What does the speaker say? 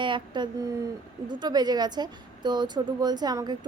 একটা দুটো বেজে গেছে। তো ছোটু বলছে আমাকে একটু।